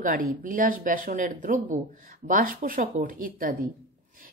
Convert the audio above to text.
গাড়ি, বিলাস ব্যসনের দ্রব্য, বাষ্পশকট ইত্যাদি।